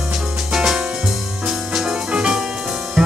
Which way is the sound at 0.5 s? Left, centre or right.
Centre.